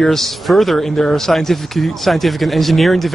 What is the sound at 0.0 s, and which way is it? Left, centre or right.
Speech, centre.